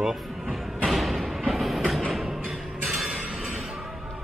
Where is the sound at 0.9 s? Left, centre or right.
Centre.